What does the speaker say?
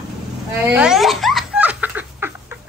Ay.